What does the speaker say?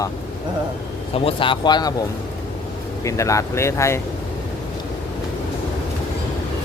สมุทรสาครครับผม เป็นตลาดทะเลไทย